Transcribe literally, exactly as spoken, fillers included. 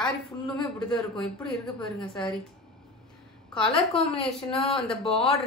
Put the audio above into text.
Sorry ஃபுல்லுமே இப்படி தான் இருக்கும். எப்படி இருக்கு பாருங்க சாரி. கலர் காம்பினேஷனும் அந்த பார்டர்.